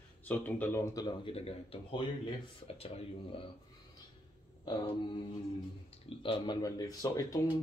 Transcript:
So itong dalawang to lang ang ginagamit. Itong Hoyer lift at saka yung manual lift. So itong